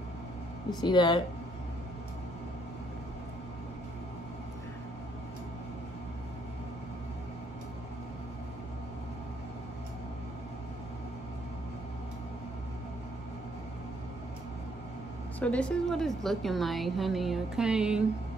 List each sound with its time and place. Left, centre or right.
0.7 s speech: centre
15.3 s a woman's voice: centre